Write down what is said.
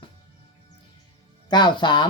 93